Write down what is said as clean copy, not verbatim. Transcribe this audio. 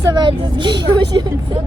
Bu sefer düzgün yapacağım.